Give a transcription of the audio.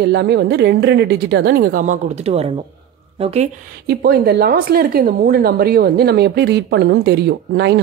எல்லாமே வந்து ரெண்டு ரெண்டு டிஜிட்டாக தான் நீங்கள் கமா கொடுத்துட்டு வரணும். ஓகே, இப்போ இந்த லாஸ்ட்டில் இருக்க இந்த மூணு நம்பரையும் வந்து நம்ம எப்படி ரீட் பண்ணணும்னு தெரியும். 9.